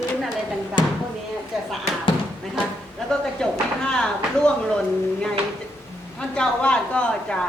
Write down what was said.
นอะไรต่างๆพวกนี้จะสะอาดนะคะ แล้วก็กระจกนี่ถ้าร่วงหล่นไง ท่านเจ้าอาวาสก็จะ